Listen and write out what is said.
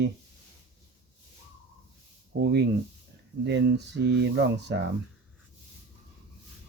คู่วิ่งเด่น4รอง3